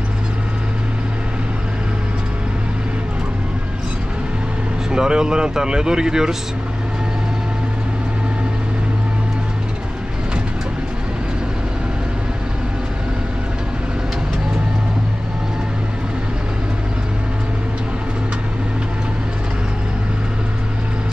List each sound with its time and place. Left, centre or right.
4.9 s speech: centre